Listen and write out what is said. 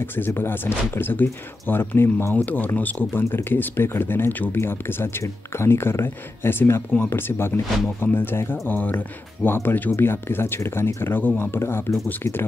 Accessible आसानी से कर सके। और अपने माउथ और नोज़ को बंद करके स्प्रे कर देना है जो भी आपके साथ छेड़खानी कर रहा है। ऐसे में आपको वहाँ पर से भागने का मौका मिल जाएगा और वहाँ पर जो भी आपके साथ छेड़खानी कर रहा होगा वहाँ पर आप लोग उसकी तरफ।